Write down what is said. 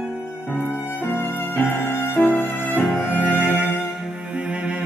(no speech)